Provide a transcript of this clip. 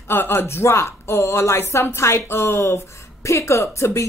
A drop or like some type of pickup to be